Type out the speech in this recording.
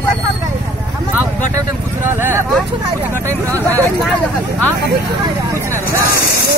आप गटे उटे में कुछ रहल है? कुछ गटे में रहल है? हाँ, कुछ नहीं रहल है।